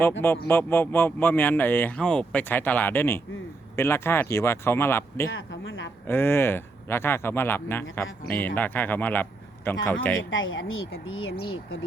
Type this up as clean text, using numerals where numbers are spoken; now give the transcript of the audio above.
บ่แม่นไอ้เฮาไปขายตลาดเด้นี่ เป็นราคาที่ว่าเขามารับเด้ ราคาเขามารับ เออ ราคาเขามารับนะครับ ราคาเขามารับ นี่ราคาเขามารับต้องเข้าใจ ถ้าเฮาเฮ็ดได้อันนี้ก็ดี อันนี้ก็ด